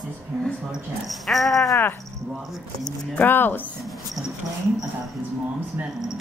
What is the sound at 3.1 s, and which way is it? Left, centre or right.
Speech, left.